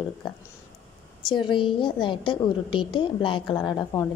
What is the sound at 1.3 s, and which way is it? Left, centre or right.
A woman's voice, centre.